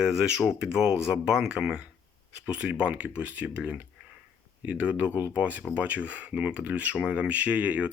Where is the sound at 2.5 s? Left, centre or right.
Right.